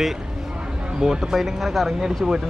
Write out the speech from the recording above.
Boat പൈലിങ്ങനെ കറങ്ങി അടിച്ച് പോയിട്ടുണ്ട്.